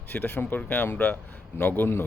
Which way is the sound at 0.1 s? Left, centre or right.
Left.